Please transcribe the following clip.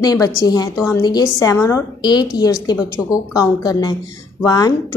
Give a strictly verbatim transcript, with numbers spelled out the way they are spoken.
बच्चे हैं, तो हमने ये सेवन और एट इयर्स के बच्चों को काउंट करना है। वन।